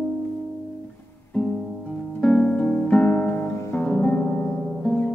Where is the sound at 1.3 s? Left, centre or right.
Centre.